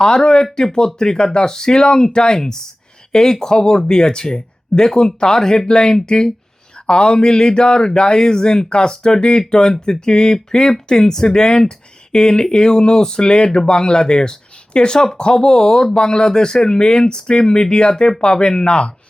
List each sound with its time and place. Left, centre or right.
0.5 s speech: left
11.3 s speech: left
14.9 s speech: left